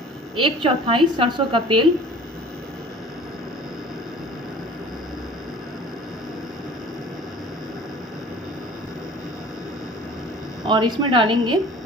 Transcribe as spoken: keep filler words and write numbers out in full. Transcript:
एक चौथाई सरसों का तेल और इसमें डालेंगे।